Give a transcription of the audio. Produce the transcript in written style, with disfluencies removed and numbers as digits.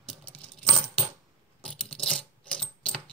(no speech)